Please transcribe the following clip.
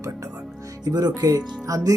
പെട്ടവർ. ഇവരൊക്കെ.